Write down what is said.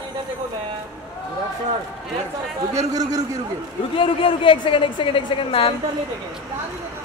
रुकिए रुकिए रुकिए रुकिए रुकिए रुकिए रुकिए रुकिए, एक सेकंड एक सेकंड एक सेकंड मैम।